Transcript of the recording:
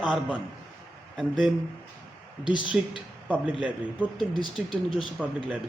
Urban and then district public library, প্রত্যেক ডিস্ট্রিক্টের নিজস্ব পাবলিক লাইব্রেরি।